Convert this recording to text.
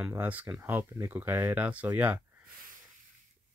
MLS can help Nico Carrera. So yeah.